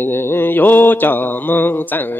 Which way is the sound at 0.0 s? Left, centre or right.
Left.